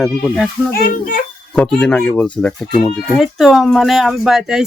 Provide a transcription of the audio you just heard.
এখন পর্যন্ত? এখনো দেয়নি। কতদিন আগে বলছে ডাক্তার কেমো দিতে? এই তো মানে আমি বাড়িতে।